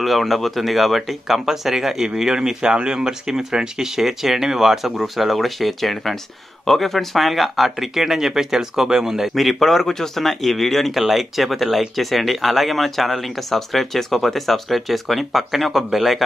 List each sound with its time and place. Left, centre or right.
0.0 s speech: centre
2.2 s speech: right
9.3 s speech: centre
10.9 s speech: centre